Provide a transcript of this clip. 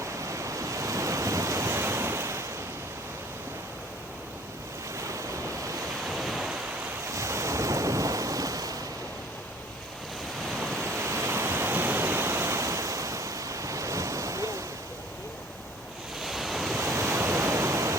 (no speech)